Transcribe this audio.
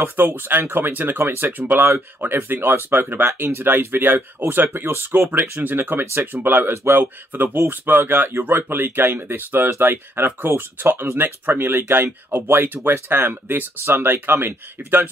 Your thoughts and comments in the comment section below on everything I've spoken about in today's video. Also, put your score predictions in the comment section below as well for the Wolfsberger Europa League game this Thursday. And of course, Tottenham's next Premier League game away to West Ham this Sunday coming. If you don't